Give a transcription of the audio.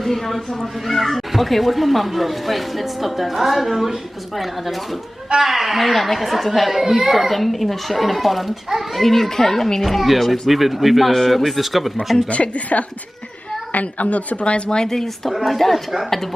Okay, what my mum brought. Wait, let's stop that for a second, because Brian Adams will. Majeranek, I said to her, we've got them in a shop in a Poland, in UK. I mean, in UK Yeah, shops. We've discovered mushrooms now. And check this out. And I'm not surprised why they stopped my dad at the